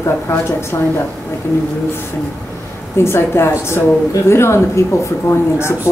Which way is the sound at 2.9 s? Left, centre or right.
Left.